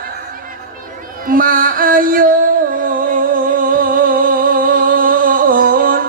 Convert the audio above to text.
Maayun.